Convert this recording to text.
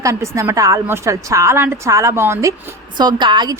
కనిపిస్తుంది అనమాట. ఆల్మోస్ట్ చాలా అంటే చాలా బాగుంది. సో ఇంకా ఆగి.